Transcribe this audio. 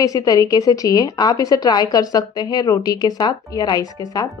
इसी तरीके से चाहिए। आप इसे ट्राई कर सकते हैं रोटी के साथ या राइस के साथ।